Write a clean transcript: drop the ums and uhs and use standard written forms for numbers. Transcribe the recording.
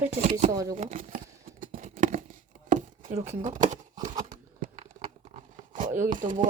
펼칠 수 있어가지고 이렇게인가? 여기 또 뭐가.